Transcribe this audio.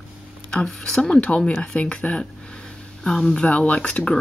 Someone told me, I think, that Val likes to grow.